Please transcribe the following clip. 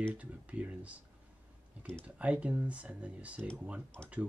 To appearance, you go to icons, and then you say 1 or 2.